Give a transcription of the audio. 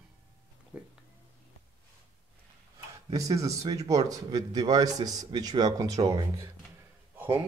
Click. This is a switchboard with devices which we are controlling. Home